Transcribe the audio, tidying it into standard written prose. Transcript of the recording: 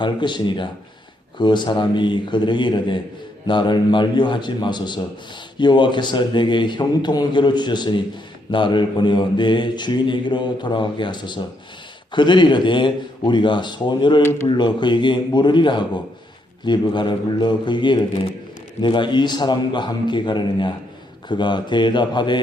갈 것이니라. 그 사람이 그들에게 이르되 나를 만류하지 마소서. 여호와께서 내게 형통을 겨뤄 주셨으니 나를 보내어 내 주인에게로 돌아가게 하소서. 그들이 이르되 우리가 소녀를 불러 그에게 물으리라 하고 리브가를 불러 그에게 이르되 내가 이 사람과 함께 가려느냐. 그가 대답하되.